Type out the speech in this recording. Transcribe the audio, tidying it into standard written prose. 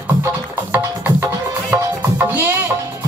ये।